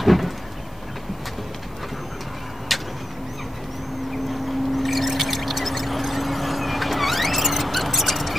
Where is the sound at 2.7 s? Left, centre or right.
Centre.